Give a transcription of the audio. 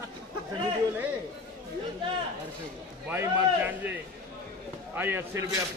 भाई मरचान जी, आई 80 रुपया।